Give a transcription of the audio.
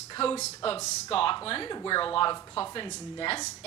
Coast of Scotland, where a lot of puffins nest.